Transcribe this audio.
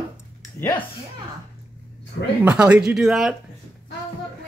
Yes. Yeah. It's great. Molly, did you do that? Oh, look.